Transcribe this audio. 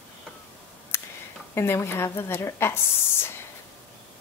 And then we have the letter S.